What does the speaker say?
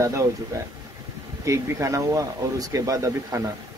ज़्यादा हो चुका है। केक भी खाना हुआ और उसके बाद अभी खाना।